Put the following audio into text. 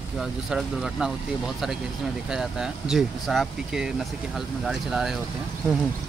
जो सड़क दुर्घटना होती है बहुत सारे केसेस में देखा जाता है जी, शराब पी के नशे की हालत में गाड़ी चला रहे होते हैं।